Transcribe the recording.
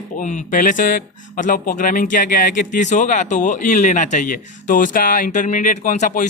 पहले से मतलब प्रोग्रामिंग किया गया है कि 30 होगा तो वो इन लेना चाहिए। तो उसका इंटरमीडिएट कौन सा पोजीशन।